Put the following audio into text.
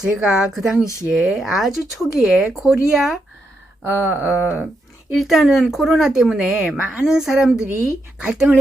제가 그 당시에 아주 초기에 코리아 일단은 코로나 때문에 많은 사람들이 갈등을.